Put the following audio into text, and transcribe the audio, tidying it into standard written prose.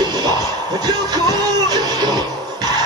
Too cool.